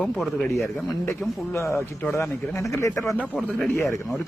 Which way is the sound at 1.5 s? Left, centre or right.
Left.